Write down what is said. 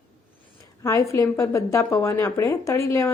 High flame પર બધા પૌવાને આપણે તળી લેવાના.